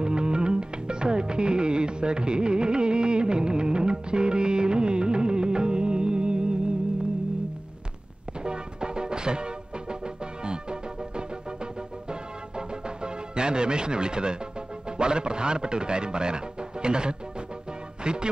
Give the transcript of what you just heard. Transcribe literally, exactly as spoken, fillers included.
സഖി സഖി നിൻ ചിരിയിൽ. സർ, ഞാൻ രമേശിനെ വിളിച്ചത് വളരെ പ്രധാനപ്പെട്ട ഒരു കാര്യം പറയാനാണ്. എന്താ സർ? സിറ്റി.